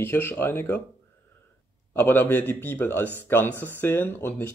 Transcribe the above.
Griechisch einige. Aber da wir die Bibel als Ganzes sehen und nicht